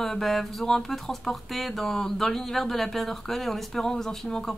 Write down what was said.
Vous auront un peu transporté dans l'univers de la PlannerCon et en espérant vous en filmer encore.